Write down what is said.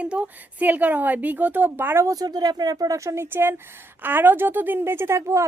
কিন্তু সেল করা হয়। বিগত 12 বছর ধরে আপনারা প্রোডাকশন নিচ্ছেন, আরও যতদিন বেঁচে থাকবো।